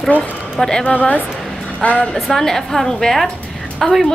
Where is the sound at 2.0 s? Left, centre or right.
Centre.